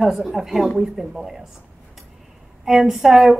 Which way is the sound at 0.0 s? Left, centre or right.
Centre.